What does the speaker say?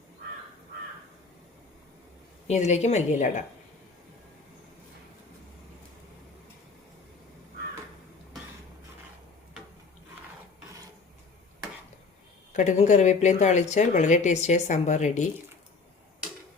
ഇനി ഇതിലേക്ക് മല്ലിയില ഇടാം. കടുകും കറിവേപ്പിലയും താളിച്ചാൽ വളരെ ടേസ്റ്റിയായ സാമ്പാർ റെഡി.